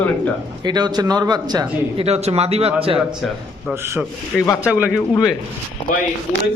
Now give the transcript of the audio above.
এটা হচ্ছে নর বাচ্চা, এটা হচ্ছে মাদি বাচ্চা। দর্শক, এই বাচ্চাগুলো কি উড়বে? ভাই? উড়ে।